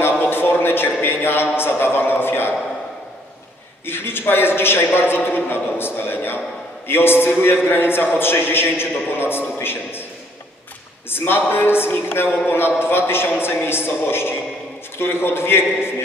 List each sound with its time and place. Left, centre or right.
0.0 s a sound: left
3.8 s a man's voice: left
11.1 s a man's voice: left